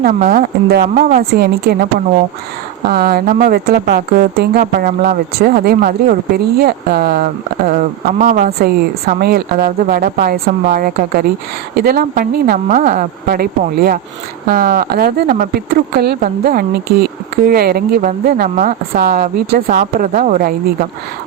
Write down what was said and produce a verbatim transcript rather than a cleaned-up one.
நம்ம இந்த அமாவாசை அன்னைக்கு என்ன பண்ணுவோம்? நம்ம வெத்தலை பாக்கு, தேங்காய் பழம்லாம் வச்சு, அதே மாதிரி ஒரு பெரிய அமாவாசை சமையல், அதாவது வடை பாயசம், வாழைக்காய் கறி இதெல்லாம் பண்ணி நம்ம படைப்போம் இல்லையா? அதாவது நம்ம பித்ருக்கள் வந்து அன்னைக்கு கீழே இறங்கி வந்து நம்ம சா வீட்டில் சாப்பிட்றதா ஒரு ஐதீகம்.